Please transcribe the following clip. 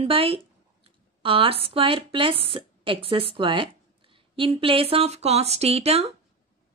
By r square plus x square. In place of cos theta,